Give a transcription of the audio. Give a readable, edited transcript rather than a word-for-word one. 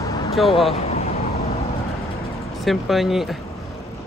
今日は先輩に。